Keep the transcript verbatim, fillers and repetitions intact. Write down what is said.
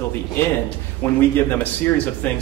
the end when we give them a series of things.